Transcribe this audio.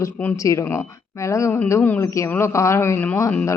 Spoon சீரகம். மிளகு வந்து உங்களுக்கு எவ்வளோ காரம் வேணுமோ அந்த.